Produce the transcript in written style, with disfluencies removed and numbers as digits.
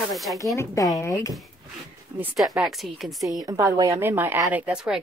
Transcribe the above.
I have a gigantic bag. Let me step back so you can see. And by the way, I'm in my attic. That's where I